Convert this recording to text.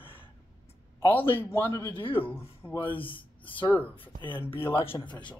All they wanted to do was serve and be election officials.